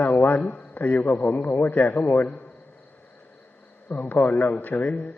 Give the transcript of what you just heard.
ร้างวัดแต่อยู่กับผมผมก็แจกเขาหมด หลวงพ่อนั่งเฉย